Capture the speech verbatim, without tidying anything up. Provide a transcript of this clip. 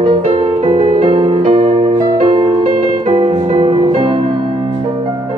(no speech)